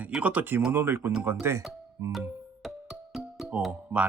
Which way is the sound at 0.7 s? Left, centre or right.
Right.